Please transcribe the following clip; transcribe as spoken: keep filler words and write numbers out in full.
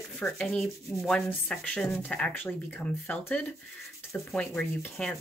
For any one section to actually become felted to the point where you can't